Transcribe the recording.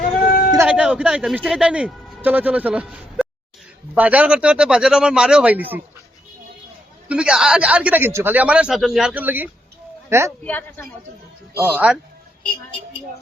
কিতা খাইতা, কিতা খাইতা? মিষ্টি খাইতাই নি? চলো, চলো, চলো। বাজার করতে করতে বাজারো আমার মারেও পাইলিছি। তুমি কি আর কিতা কিনছো? খালি আমার আর সাজন নি, আর কেন লাগি? হ্যাঁ? ও, আর?